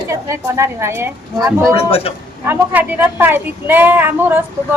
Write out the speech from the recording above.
Konari maye. Amo khadi rat pai bitle, amo rosto.